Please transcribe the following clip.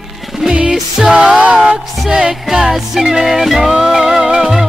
Μισό ξεχασμένο.